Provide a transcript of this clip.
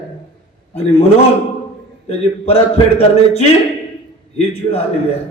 आणि म्हणून त्याची परतफेड करण्याची हीच वेळ आलेली आहे.